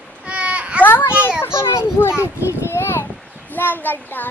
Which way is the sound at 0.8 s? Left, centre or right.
Left.